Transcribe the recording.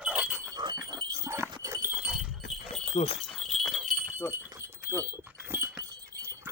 Dur. Dur. Dur.